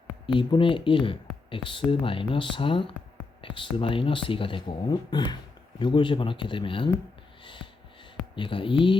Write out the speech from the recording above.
2분의 1 x-4 x-2가 되고 6을 집어넣게 되면 얘가 2.